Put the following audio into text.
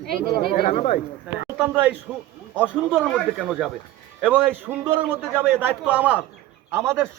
সন্তানরা এই অসুন্দরের মধ্যে কেন যাবে এবং এই সুন্দরের মধ্যে যাবে, এ দায়িত্ব আমার, আমাদের।